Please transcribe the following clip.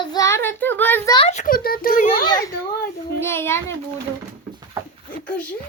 Зараз тебе зашку до твою. Давай, давай, давай. Ні, я не буду. Кажи.